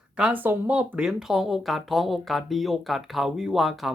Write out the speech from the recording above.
การส่งมอบเหรียญทองโอกาสทองโอกาสดีโอกาสข่าววิวาข่าว